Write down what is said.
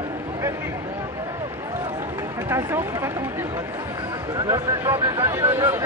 Attention, faut pas tomber.